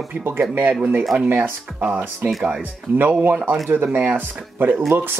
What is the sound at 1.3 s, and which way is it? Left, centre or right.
Speech, right.